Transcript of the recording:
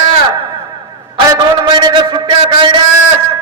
अरे 2 महिन्याच्या सुट्ट्या काढल्यास.